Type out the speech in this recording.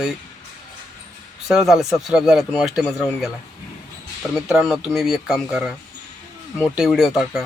सरळ झालं, सबस्क्राईब झालं, पण वॉच टाईमच राहून गेला. तर मित्रांनो, तुम्ही बी एक काम करा, मोठे व्हिडिओ टाका.